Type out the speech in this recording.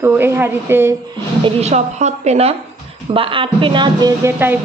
তো এই হাঁড়িতে এটি সব হতপেনা বা আটপেনা, যে যেটাই।